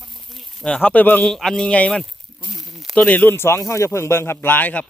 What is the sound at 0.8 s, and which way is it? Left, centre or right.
Speech, left.